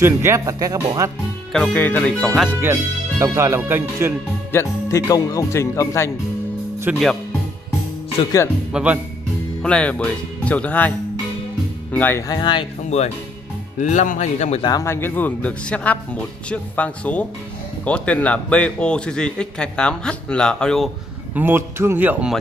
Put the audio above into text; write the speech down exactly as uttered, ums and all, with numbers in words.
Chuyên ghép và test các bộ hát karaoke gia đình, phòng hát sự kiện, đồng thời là một kênh chuyên nhận thi công các công trình âm thanh chuyên nghiệp, sự kiện, vân vân. Hôm nay là buổi chiều thứ hai, ngày hai mươi hai tháng mười năm hai nghìn không trăm mười tám, anh Nguyễn Vương được set up một chiếc vang số có tên là bê ô xê giê ích hai tám hát lờ Audio, một thương hiệu mà.